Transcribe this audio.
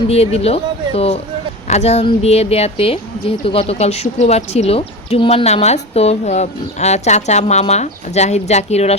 দিয়ে দিল। তো আজান দিয়ে দেয়াতে, যেহেতু গতকাল শুক্রবার ছিল জুম্মার নামাজ, তো চাচা, মামা, জাহিদ, জাকির ওরা।